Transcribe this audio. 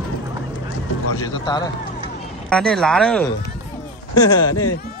Lom zem tas tas na. Nej lav na. Nej.